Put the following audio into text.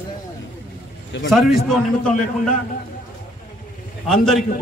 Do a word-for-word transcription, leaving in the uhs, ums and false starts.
సర్వీస్తో నిమిత్తం లేకుండా అందరికీ.